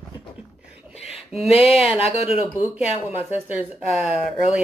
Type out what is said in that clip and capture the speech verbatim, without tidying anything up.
Man, I go to the boot camp with my sisters uh, early.